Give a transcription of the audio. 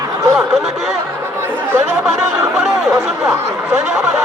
चला कमिटी, संजय पाटील निरपडे, बसून घ्या. संजय पाटील.